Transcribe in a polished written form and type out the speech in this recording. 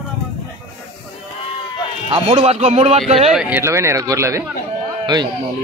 ఆ మూడు పట్టుకో, మూడు పట్టుకో. ఎట్లా పోయినాయి గొర్రెలు అవి?